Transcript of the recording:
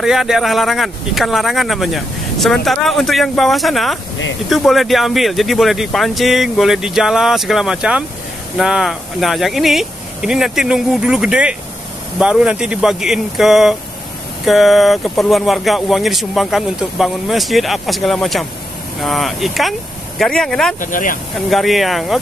Area daerah larangan, ikan larangan namanya. Sementara untuk yang bawah sana itu boleh diambil, jadi boleh dipancing, boleh dijala segala macam. Nah, yang ini nanti nunggu dulu gede, baru nanti dibagiin ke keperluan warga, uangnya disumbangkan untuk bangun masjid apa segala macam. Nah, ikan gariang kan? Ikan gariang. Ikan gariang.